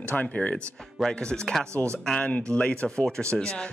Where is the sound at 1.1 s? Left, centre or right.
Centre.